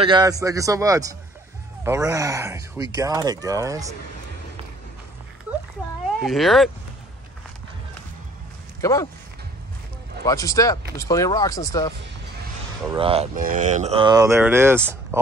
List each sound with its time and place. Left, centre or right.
0.0 s speech: centre
6.2 s speech: centre
8.8 s speech: centre
10.2 s speech: centre
12.9 s speech: centre